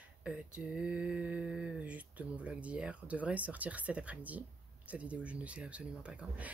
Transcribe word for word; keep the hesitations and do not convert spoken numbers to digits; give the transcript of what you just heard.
euh, de juste de mon vlog d'hier devrait sortir cet après-midi. Cette vidéo, je ne sais absolument pas quand.